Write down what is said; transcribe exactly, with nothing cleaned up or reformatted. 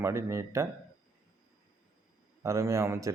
ಮಾಡಿ நீட்டாக அருமையாக அமைச்சிருக்கு.